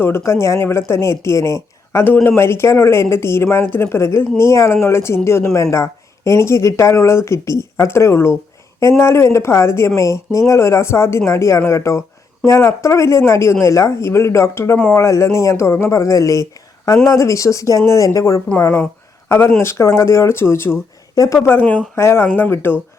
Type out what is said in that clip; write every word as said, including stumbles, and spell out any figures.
ഒടുക്കം ഞാൻ ഇവിടെ തന്നെ എത്തിയേനെ. അതുകൊണ്ട് മരിക്കാനുള്ള എന്റെ തീരുമാനത്തിന് പിറകിൽ നീയാണെന്നുള്ള ചിന്തയൊന്നും വേണ്ട. എനിക്ക് കിട്ടാനുള്ളത് കിട്ടി, അത്രേ ഉള്ളൂ. എന്നാലും എന്റെ ഭാരതിയമ്മേ, നിങ്ങൾ ഒരു അസാധ്യ നടിയാണ് കേട്ടോ. ഞാൻ അത്ര വലിയ നടിയൊന്നുമില്ല. ഇവൾ ഡോക്ടറുടെ മോളല്ലെന്ന് ഞാൻ തുറന്നു പറഞ്ഞതല്ലേ? അന്ന് അത് വിശ്വസിക്കാഞ്ഞത് എന്റെ കുഴപ്പമാണോ? അവർ നിഷ്കളങ്കതയോടെ ചോദിച്ചു. എപ്പോൾ പറഞ്ഞു? അയാൾ അന്തം വിട്ടു.